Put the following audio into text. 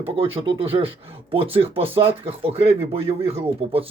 Що тут уже ж по цих посадках окремі бойові групи. По